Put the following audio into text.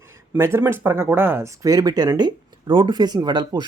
Measurements పరంగా కూడా square బిట్టేనండి. Road facing వెడల్పు.